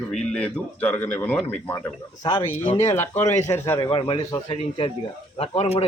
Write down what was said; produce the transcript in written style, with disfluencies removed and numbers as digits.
వీల్లేదు, జరగనివ్వను అని మీకు మాట ఇవ్వగలను. సార్, ఈయనే లక్కవరం వేశారు సార్ ఇవాళ మళ్ళీ సొసైటీ ఇన్ఛార్జిగా. లక్కవరం కూడా.